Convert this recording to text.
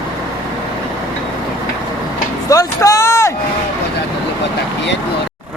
Stój, stój! Bo tak jedno.